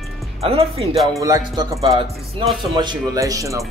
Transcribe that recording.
Another thing that I would like to talk about is not so much in relation of